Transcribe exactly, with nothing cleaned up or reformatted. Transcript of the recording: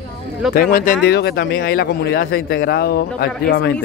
Lo Tengo entendido que también ahí la comunidad se ha integrado activamente.